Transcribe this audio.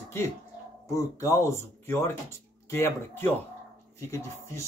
Aqui, por causa que hora que quebra aqui, ó, fica difícil.